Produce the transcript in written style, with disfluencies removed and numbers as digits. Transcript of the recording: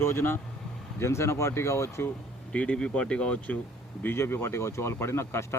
రోజున జనసేన పార్టీ కావచ్చు, TDP party కావచ్చు, బీజేపీ పార్టీ కావచ్చు, వాళ్ళు పడిన కష్టాలు.